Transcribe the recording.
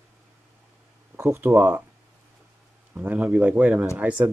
Courtois. And then he'll be like, wait a minute, I said